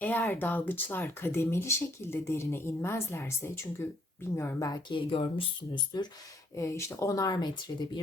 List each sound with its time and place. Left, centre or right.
0.0 s speech: centre